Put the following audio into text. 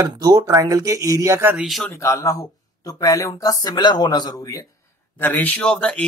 दो ट्रायंगल के एरिया का रेशियो निकालना हो तो पहले उनका सिमिलर होना जरूरी है। The ratio of the